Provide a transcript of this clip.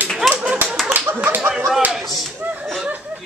You may rise.